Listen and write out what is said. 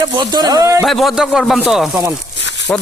ভাই, বন্ধ করবাম তো। প্রমাণ।